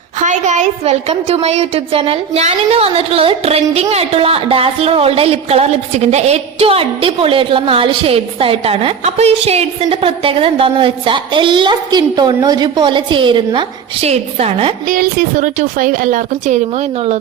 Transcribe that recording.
Hi guys, welcome to my YouTube channel. ഞാനിന്ന് വന്നിട്ടുള്ളത് trending ആയിട്ടുള്ള Dazzler all day lip colour ലിപ്സ്റ്റിക്കിന്റെ ഏറ്റവും അടിപൊളിയായിട്ടുള്ള നാല് ഷെയ്ഡ്സ് ആയിട്ടാണ്. അപ്പൊ ഈ ഷെയ്ഡ്സിന്റെ പ്രത്യേകത എന്താന്ന് വെച്ചാൽ എല്ലാ സ്കിൻ ടോണിനും ഒരുപോലെ ചേരുന്ന ഷെയ്ഡ്സ് ആണ്. DLC 025 എല്ലാവർക്കും ചേരുമോ എന്നുള്ളത്.